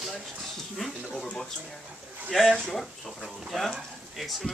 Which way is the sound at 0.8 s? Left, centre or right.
Centre.